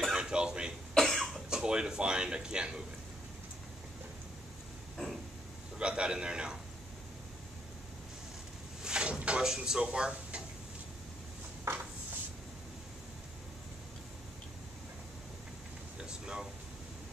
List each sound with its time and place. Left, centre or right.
0.2 s cough: centre
0.9 s cough: centre
1.5 s speech: centre
4.9 s a sound: centre
5.8 s speech: centre
8.8 s drawer open or close: centre
16.0 s air conditioning: centre